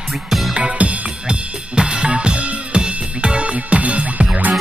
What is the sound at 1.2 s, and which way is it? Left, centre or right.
Drum kit, centre.